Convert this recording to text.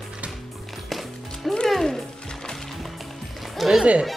What is it?